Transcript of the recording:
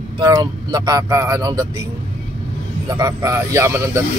Parang nakaka, ano ang dating, nakakayaman ang dating.